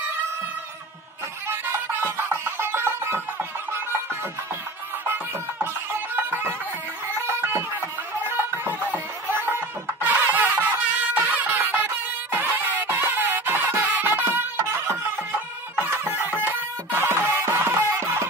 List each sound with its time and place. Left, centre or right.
1.5 s music: right
5.0 s music: right
8.8 s music: right